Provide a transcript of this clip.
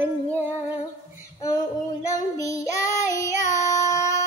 Kanya ang unang biyaya.